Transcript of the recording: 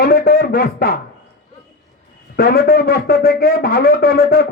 টমেটোর বস্তা, টমেটোর বস্তা থেকে ভালো টমেটো।